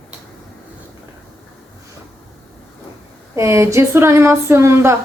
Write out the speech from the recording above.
Cesur animasyonunda.